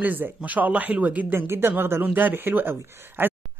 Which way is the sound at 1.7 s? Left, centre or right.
Right.